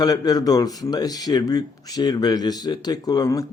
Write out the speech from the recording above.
Talepleri doğrultusunda Eskişehir Büyükşehir Belediyesi tek kullanımlık.